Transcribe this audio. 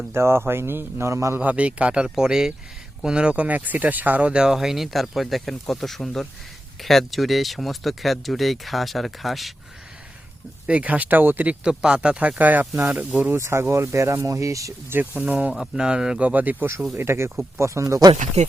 দেওয়া হয়নি, নর্মালভাবেই কাটার পরে কোনো রকম এক ছিটা সারও দেওয়া হয়নি। তারপর দেখেন কত সুন্দর ক্ষেত জুড়ে, সমস্ত ক্ষেত জুড়েই ঘাস আর ঘাস। এই ঘাসটা অতিরিক্ত পাতা থাকায় আপনার গরু, ছাগল, ভেড়া, মহিষ, যে কোনো আপনার গবাদি পশু এটাকে খুব পছন্দ করে থাকে।